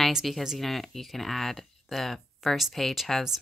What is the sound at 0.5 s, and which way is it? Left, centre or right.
Speech, centre.